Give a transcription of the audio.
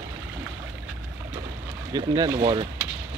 Get the net in the water.